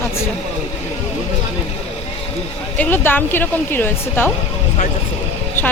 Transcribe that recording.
আচ্ছা, এগুলোর দাম কীরকম কি রয়েছে তাও? 450।